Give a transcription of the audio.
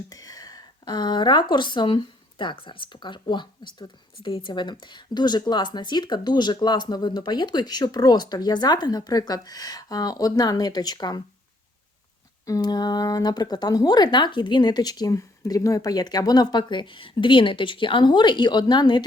Ракурсом. Так, зараз покажу. О, ось тут, здається, видно. Дуже класна сітка, дуже класно видно паєтку. Якщо просто в'язати, наприклад, одна ниточка, наприклад, ангори, так, і дві ниточки дрібної паєтки, або навпаки, дві ниточки ангори і одна ниточка.